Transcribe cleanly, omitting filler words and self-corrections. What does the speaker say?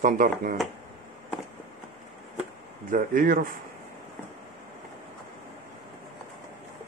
Стандартная для эйров.